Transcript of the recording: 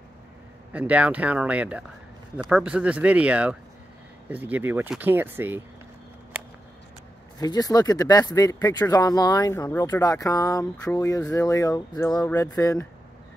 and downtown Orlando. And the purpose of this video is to give you what you can't see. If you just look at the best pictures online on Realtor.com, Trulia, Zillow, Redfin,